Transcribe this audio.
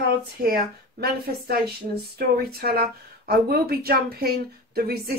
Cards here, Manifestation and Storyteller. I will be jumping the